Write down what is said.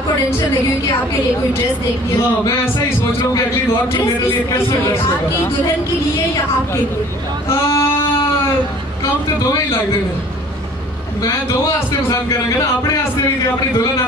आपको टेंशन लगी हुई कि आपके लिए कोई ड्रेस देख लिया। हाँ, मैं ऐसा ही सोच रहा हूँ कि अगली बार तो मेरे लिए कैसा ड्रेस होगा। आपकी दुल्हन के लिए या आपके लिए? ਕੰਮ ਤੇ ਦੋਵੇਂ ਹੀ ਲੱਗਦੇ ਨੇ। ਮੈਂ ਦੋਵਾਂ ਵਾਸਤੇ ਪਸੰਦ ਕਰਾਂਗਾ ਨਾ, ਆਪਣੇ ਵਾਸਤੇ ਵੀ ਤੇ ਆਪਣੀ ਦੁਲਹਨ।